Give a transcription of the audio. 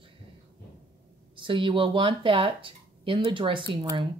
So you will want that in the dressing room.